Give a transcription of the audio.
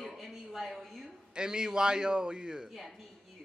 M-E-Y-O-U. M-E-Y-O-U. Yeah, me, you.